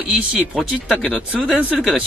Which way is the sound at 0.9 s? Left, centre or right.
Right.